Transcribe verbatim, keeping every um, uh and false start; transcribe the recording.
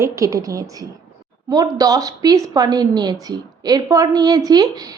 কেটে নিয়েছি। মোট দশ পিস পনির নিয়েছি। এরপর নিয়েছি।